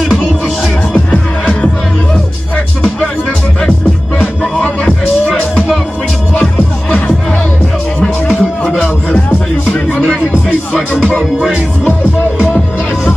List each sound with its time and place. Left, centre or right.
0.9 s music: left
8.0 s music: centre
11.4 s music: centre